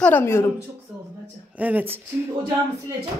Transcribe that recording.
Çıkaramıyorum. Çok güzel oldu bacı. Evet. Şimdi ocağımı sileceğim.